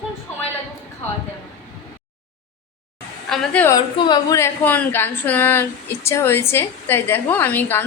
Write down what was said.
সময় লাগবে খাওয়াতে আমার। আমাদের অর্কবাবুর এখন গান শোনার ইচ্ছা হয়েছে, তাই দেখো আমি গান।